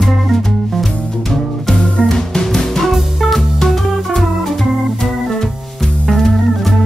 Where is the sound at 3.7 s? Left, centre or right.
Centre.